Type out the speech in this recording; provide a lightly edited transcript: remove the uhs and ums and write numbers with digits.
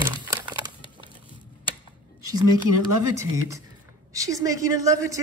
She's making it levitate. She's making it levitate.